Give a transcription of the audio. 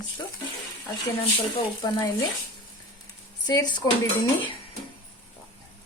ಅದಕ್ಕೆ ನಾನು ಸ್ವಲ್ಪ ಉಪ್ಪನ್ನು ಇಲ್ಲಿ ಸೇರಿಸ್ಕೊಂಡಿದ್ದೀನಿ.